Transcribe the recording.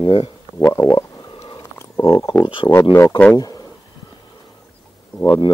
Ła, ła. O kurczę, ładny okoń. Ładny.